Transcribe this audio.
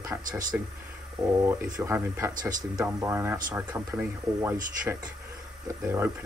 PAT testing, or if you're having PAT testing done by an outside company, always check that they're opening.